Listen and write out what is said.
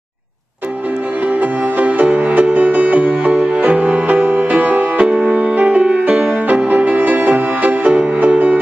(no speech)